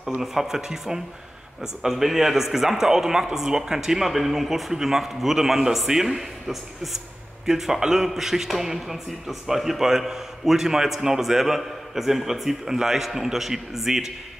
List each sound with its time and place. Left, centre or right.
0.2 s speech: centre